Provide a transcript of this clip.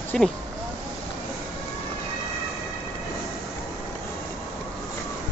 Sini.